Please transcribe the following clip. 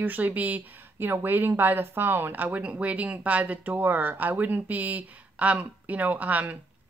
Usually be, waiting by the phone. I wouldn't waiting by the door. I wouldn't be,